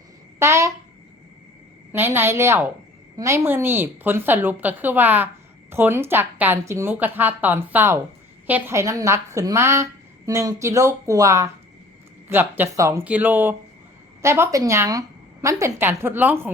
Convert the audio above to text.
แต่ไหนๆ แล้ว ในมื้อนี้ผลสรุปก็คือว่า ผลจากการกินหมูกระทะตอนเช้าเฮ็ดให้น้ำหนักขึ้นมา 1 กิโลกว่า เกือบจะ 2 กิโล แต่บ่เป็นหยัง มันเป็นการทดลองของ